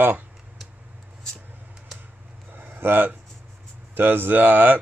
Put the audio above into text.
That does that.